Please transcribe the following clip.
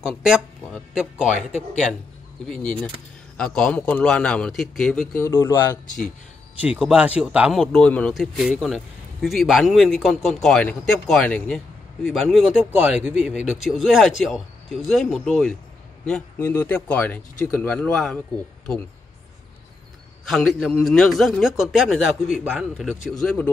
Con tép, tép còi hay tép kèn, quý vị nhìn này. Có một con loa nào mà nó thiết kế với cái đôi loa chỉ có 3,8 triệu một đôi mà nó thiết kế con này, quý vị bán nguyên cái con còi này, con tép còi này nhé. Quý vị bán nguyên con tép còi này quý vị phải được 1,5 triệu, 2 triệu, 1,5 triệu một đôi nhé, nguyên đôi tép còi này, chưa cần bán loa với củ thùng. Khẳng định là nhấc con tép này ra quý vị bán phải được 1,5 triệu một đôi.